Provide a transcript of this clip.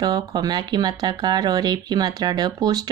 ख की मात्रा का, र रेप की मात्रा ड, पोस्ट।